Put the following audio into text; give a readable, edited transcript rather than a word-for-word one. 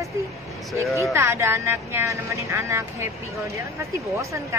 Pasti ya kita ada anaknya nemenin anak happy, kalau dia kan pasti bosan kan.